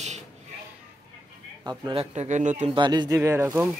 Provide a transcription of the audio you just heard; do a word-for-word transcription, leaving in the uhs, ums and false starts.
আপনার একটাকে নতুন বালিশ দিবে এরকম।